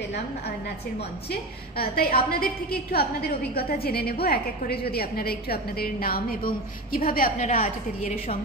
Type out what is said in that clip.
পেলাম নাচের মঞ্চে। তাই আপনাদের থেকে একটু আপনাদের অভিজ্ঞতা জেনে নেব এক এক করে, যদি আপনারা একটু আপনাদের নাম এবং কিভাবে আপনারা আর্ট অ্যাটেলিয়ারের সঙ্গে।